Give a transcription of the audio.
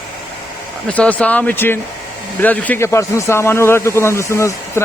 Mesela sağım için biraz yüksek yaparsınız, sağmane olarak da kullanırsınız.